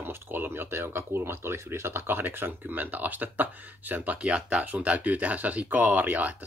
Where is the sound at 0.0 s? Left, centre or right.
Right.